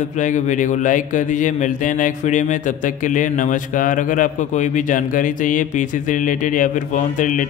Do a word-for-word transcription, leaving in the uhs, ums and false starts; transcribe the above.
Subscribe video को like कर दीजिए। मिलते हैं नेक्स्ट वीडियो में, तब तक के लिए नमस्कार। अगर आपको कोई भी जानकारी चाहिए पीसी से रिलेटेड या फिर फ़ोन से रिलेटेड।